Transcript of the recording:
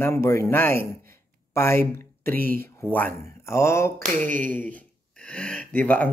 Number 9, 5, 3, 1. Okay. Di ba? Ang